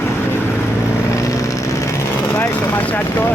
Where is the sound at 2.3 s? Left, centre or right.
Left.